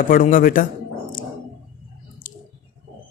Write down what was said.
पढ़ूंगा बेटा?